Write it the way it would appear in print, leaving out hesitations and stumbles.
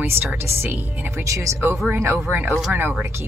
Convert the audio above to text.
We start to see. And if we choose over and over and over and over to keep